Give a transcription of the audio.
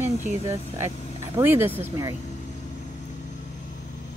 And Jesus. I believe this is Mary.